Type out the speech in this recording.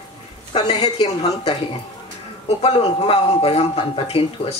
Kana hethem lhon tahih in. Upa Lunkhomang hon koi ham khat Pathen thu asei.